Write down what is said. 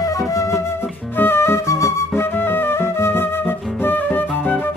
(no speech)